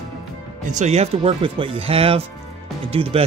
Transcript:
And so you have to work with what you have and do the best.